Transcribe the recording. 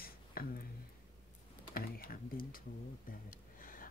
I have been told that.